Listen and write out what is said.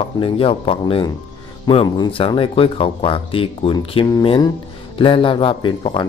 ၼိုင်ႈယဝ်ႉပွၵ်ႈၼိုင်ႈ။ မိူဝ်ႈဢမ်ႇႁိုင်သင်ၼႆႉၵူၺ်း ၶဝ်ၵႂႃႇတီႈၵုၼ်ၶိမ်းမဵၼ်း လႄႈလၢတ်ႈဝႃႈ ပဵၼ်ပွၵ်ႈဢွၼ်